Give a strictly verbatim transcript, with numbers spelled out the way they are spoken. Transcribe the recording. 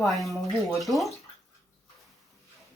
Вливаємо воду.